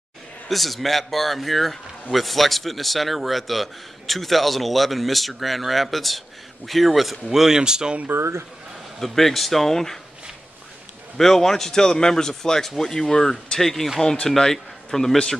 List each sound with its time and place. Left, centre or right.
0.5 s a man's voice: centre
8.1 s speech: right
9.0 s a man's voice: centre
11.1 s a man's voice: centre